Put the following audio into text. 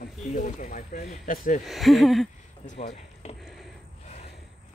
I'm feeling. That's it. That's what.